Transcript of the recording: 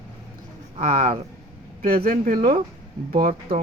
R present value.